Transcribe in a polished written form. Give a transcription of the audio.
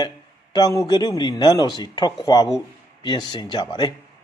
တောင်ငူကေတုမတီနန်းတော်ဆီထွက်ခွာဖို့ပြင်ဆင်ကြပါတယ်။